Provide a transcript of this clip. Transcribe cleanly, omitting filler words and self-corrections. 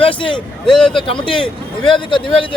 వేసి ఏదైతే కమిటీ నివేదిక.